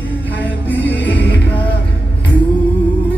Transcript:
حبيبة.